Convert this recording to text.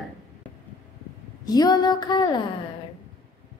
Yellow color.